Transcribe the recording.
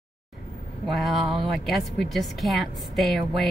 Well, I guess we just can't stay away.